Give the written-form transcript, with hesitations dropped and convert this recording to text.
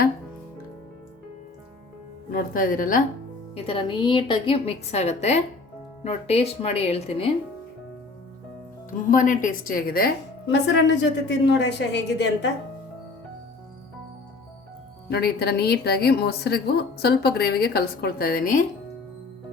ನೋಡ್ತಾ ಇದ್ದೀರಲ್ಲ, ಈ ಥರ ನೀಟಾಗಿ ಮಿಕ್ಸ್ ಆಗುತ್ತೆ. ನೋಡಿ, ಟೇಸ್ಟ್ ಮಾಡಿ ಹೇಳ್ತೀನಿ. ತುಂಬಾ ಟೇಸ್ಟಿಯಾಗಿದೆ. ಮೊಸರನ್ನ ಜೊತೆ ತಿಂದು ನೋಡಿ ಆಶಾ, ಹೇಗಿದೆ ಅಂತ. ನೋಡಿ, ಈ ಥರ ನೀಟಾಗಿ ಮೊಸರಿಗೂ ಸ್ವಲ್ಪ ಗ್ರೇವಿಗೆ ಕಲಿಸ್ಕೊಳ್ತಾ ಇದ್ದೀನಿ.